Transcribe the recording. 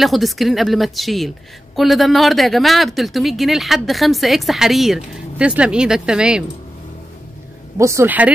خد screen قبل ما تشيل. كل ده النهارده يا جماعة ب 300 جنيه لحد 5 X حرير. تسلم إيدك. تمام. بصوا الحرير.